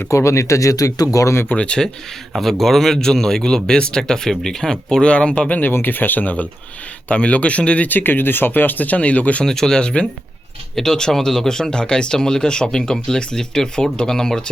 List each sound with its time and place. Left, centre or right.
0.1 s speech: left
1.5 s speech: left
2.4 s speech: centre; by 5.5 s left
5.5 s speech: left
5.7 s speech: left
7.9 s speech: left
9.4 s speech: centre